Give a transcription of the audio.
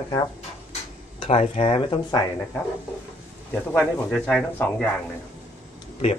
นะครับ ใครแพ้ไม่ต้องใส่นะครับ เดี๋ยวทุกวันนี้ผมจะใช้ทั้งสองอย่างนะครับ เปรียบ